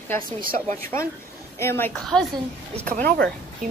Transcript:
That's gonna be so much fun. And my cousin is coming over.